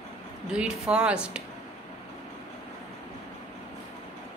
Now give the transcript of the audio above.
Do it fast.